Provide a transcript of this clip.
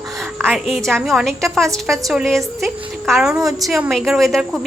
আর এই যে আমি অনেকটা ফাস্ট ফাস্ট চলে এসেছি, কারণ হচ্ছে মেঘের ওয়েদার খুবই।